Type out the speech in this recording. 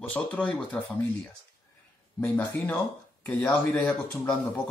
Vosotros y vuestras familias. Me imagino que ya os iréis acostumbrando poco.